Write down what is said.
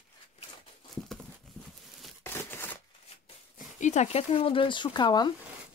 I tak, ja ten model szukałam.